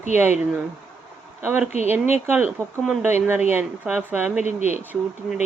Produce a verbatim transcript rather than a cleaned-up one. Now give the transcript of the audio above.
നോക്കുകയായിരുന്നു. അവർക്ക് എന്നേക്കാൾ പൊക്കമുണ്ടോ എന്നറിയാൻ. ഫാമിലിന്റെ ഷൂട്ടിനിടയിൽ.